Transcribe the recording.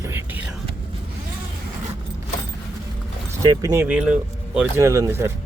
Stepney wheel original ఉంది sir.